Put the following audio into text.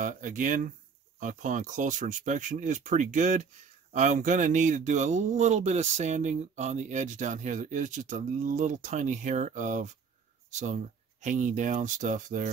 Again, upon closer inspection, is pretty good. I'm going to need to do a little bit of sanding on the edge down here. There is just a little tiny hair of some hanging down stuff there.